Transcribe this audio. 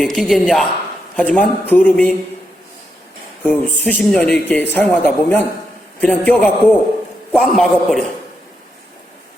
끼겠냐. 하지만 그름이 그 수십 년 이렇게 사용하다 보면 그냥 껴갖고 꽉 막아버려.